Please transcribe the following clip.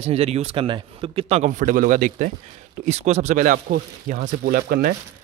Passenger use करना है तो कितना कंफर्टेबल होगा देखते हैं। तो इसको सबसे पहले आपको यहाँ से पुल अप करना है।